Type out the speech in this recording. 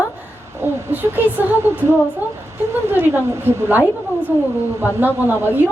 쇼케이스 하고 들어와서 팬분들이랑 이렇게 뭐 라이브 방송으로 만나거나 막 이런.